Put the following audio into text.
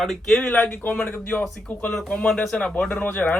સાડી કેવી લાગી કોમેન્ટ કરી દો. સિક્કુ કલર કોમન રહેશે ને બોર્ડર નો છે.